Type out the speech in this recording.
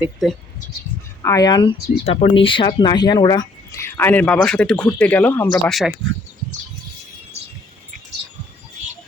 দেখতে। আয়ান, তারপর নিশাত, নাহিয়ান, ওরা আয়নের বাবার সাথে একটু ঘুরতে গেল, আমরা বাসায়।